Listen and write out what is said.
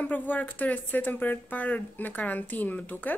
Kam provuar këtë recetën për herë të parë në karantinë, më duket.